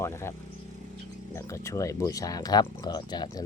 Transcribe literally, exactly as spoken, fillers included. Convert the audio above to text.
นะครับ แล้วก็ช่วยบูชาครับก็จะ